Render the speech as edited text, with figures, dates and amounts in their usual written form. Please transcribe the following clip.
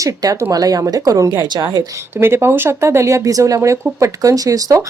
शिट्ट्या तुम्हाला यामध्ये करून घ्यायच्या आहेत. तुम्ही ते पाहू शकता, दलिया भिजवल्यामुळे खूप पटकन शिजतो.